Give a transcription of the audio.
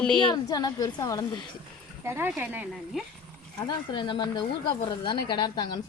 இருந்துச்சு, ஆனா பெருசா வளர்ந்துருச்சு. கெடாக்காய்னா என்ன? அதான் சொல்றேன், நம்ம இந்த ஊறுகாய் போடுறது தானே கெடார்த்தாங்கன்னு.